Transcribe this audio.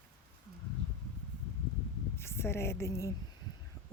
Всередині.